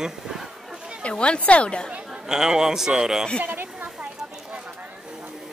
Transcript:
And one soda. And one soda.